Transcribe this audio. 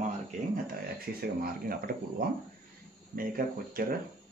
මාර්ගයෙන් නැත්නම් ඇක්සිස් එක මාර්ගයෙන් අපට පුළුවන් මේක කොච්චර.